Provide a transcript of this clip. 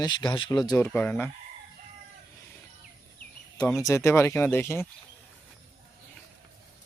ঘাসগুলো জোর করে না। তো আমি যেতে পারি কিনা দেখি।